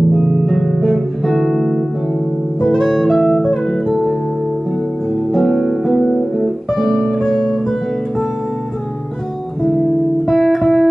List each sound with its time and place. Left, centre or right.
0.1 s music: centre
5.3 s music: centre
10.2 s music: centre